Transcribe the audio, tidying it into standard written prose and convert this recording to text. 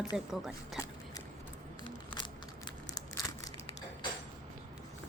맞을 것 같아.